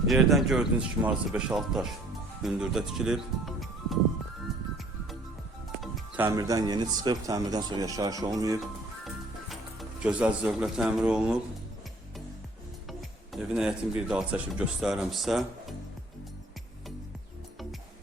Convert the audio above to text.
Yerdən gördüyünüz kimi hardasa 5-6 daş hündürdə tikilib. Təmirdən yeni çıxıb, təmirdən sonra yaşayış olmayıb. Gözəl zövqlə təmir olunub. Evin həyətini bir daha çəkib göstərirəm sizə.